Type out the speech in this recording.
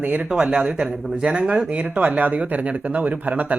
നേരിട്ടോ അല്ലാതെയോ തിരഞ്ഞെടുക്കുന്നു. ജനങ്ങൾ നേരിട്ടോ അല്ലാതെയോ തിരഞ്ഞെടുക്കുന്ന ഒരു ഭരണ.